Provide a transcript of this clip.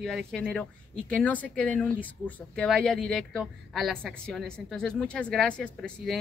De género y que no se quede en un discurso, que vaya directo a las acciones. Entonces, muchas gracias, presidente.